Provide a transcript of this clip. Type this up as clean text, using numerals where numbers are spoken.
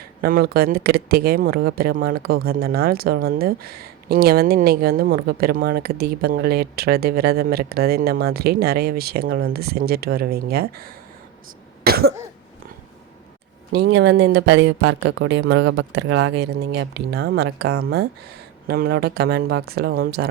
நம்மளுக்கு வந்து கிருத்திகை முருகப்பெருமானுக்கு உகந்த நாள். ஸோ வந்து நீங்கள் வந்து இன்றைக்கி வந்து முருகப்பெருமானுக்கு தீபங்கள் ஏற்றுறது, விரதம் இருக்கிறது, இந்த மாதிரி நிறைய விஷயங்கள் வந்து செஞ்சுட்டு வருவீங்க. நீங்கள் வந்து இந்த பதிவு பார்க்கக்கூடிய முருக பக்தர்களாக இருந்தீங்க அப்படின்னா மறக்காமல் நம்மளோட கமெண்ட் பாக்ஸில் ஓம்.